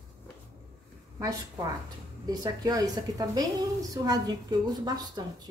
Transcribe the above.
Mais 4. Desse aqui, ó, esse aqui tá bem surradinho, porque eu uso bastante.